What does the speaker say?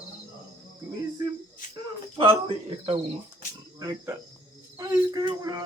Please, পারলি একটা বোমা, একটা আইসক্রিম।